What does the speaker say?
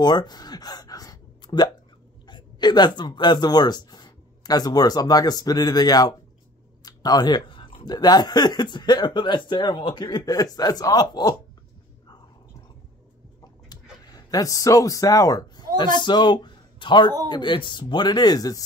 That's the worst. That's the worst. I'm not gonna spit anything out on here. It's terrible. That's terrible. Give me this. That's awful. That's so sour. Oh, that's so tart. Oh. It's what it is. It's